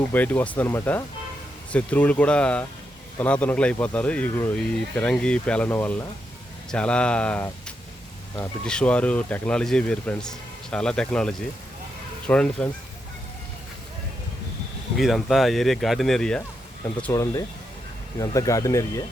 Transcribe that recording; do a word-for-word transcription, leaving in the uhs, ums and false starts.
బయటకు వస్తుంది అనమాట. శత్రువులు కూడా తునాతునకలు అయిపోతారు ఈ గు- ఈ ఫిరంగి పేలడం వల్ల. చాలా ఆ, బ్రిటిష్ వారు టెక్నాలజీ వేరు ఫ్రెండ్స్, చాలా టెక్నాలజీ. చూడండి ఫ్రెండ్స్, ఇదంతా area garden area. ఎంత చూడండి, ఇదంతా గార్డెన్ ఏరియా.